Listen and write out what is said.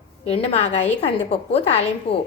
ఎండు మాగాయి కందిపప్పు తాలింపు.